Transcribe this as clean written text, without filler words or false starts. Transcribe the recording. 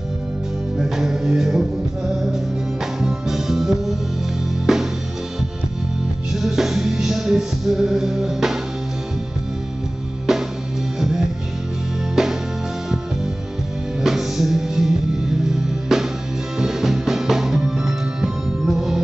Ma dernière contrainte. Non, je ne suis jamais seul avec ma solitude. Non.